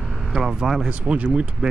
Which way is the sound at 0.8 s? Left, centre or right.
Right.